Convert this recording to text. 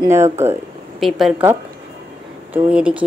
Paper cup. तो ये देखिए।